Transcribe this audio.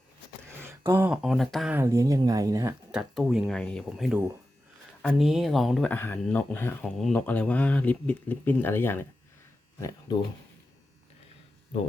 ก็ออนาต้าเลี้ยงยังไงนะฮะ จัดตู้ยังไงเดี๋ยวผมให้ดู อันนี้ลองด้วยอาหารนกนะฮะ ของนกอะไรว่าลิปบิลิปบินอะไรอย่างเนี่ย เนี่ยดู ดู